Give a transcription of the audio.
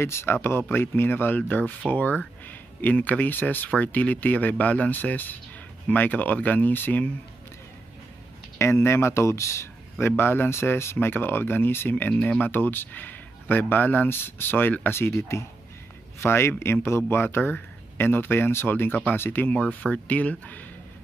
Appropriate mineral, therefore increases fertility, rebalances microorganism and nematodes, rebalances microorganism and nematodes, rebalance soil acidity. 5. Improve water and nutrients holding capacity, more fertile.